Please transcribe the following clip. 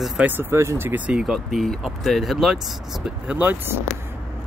This is a facelift version, so you can see you got the updated headlights, the split headlights.